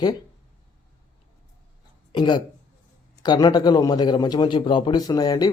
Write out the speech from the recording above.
Okay, ఇంకా కర్ణాటకలో మా దగ్గర మంచి మంచి ప్రాపర్టీస్ ఉన్నాయండి.